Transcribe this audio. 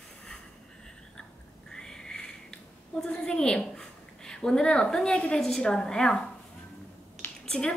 호두 선생님, 오늘은 어떤 이야기를 해주시러 왔나요? 지금